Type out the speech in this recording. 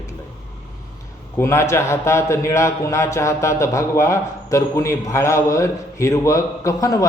कुणाच्या हातात निळा, कुणाच्या हातात भगवा, तर कुणी भाळावर हिरवं कफन.